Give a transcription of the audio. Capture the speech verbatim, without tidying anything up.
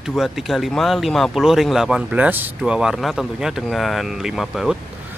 dua tiga lima lima puluh ring delapan belas, dua warna tentunya dengan lima baut.